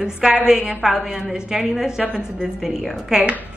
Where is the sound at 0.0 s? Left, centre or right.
Centre.